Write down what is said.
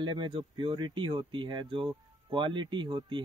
में जो प्योरिटी होती है, जो क्वालिटी होती।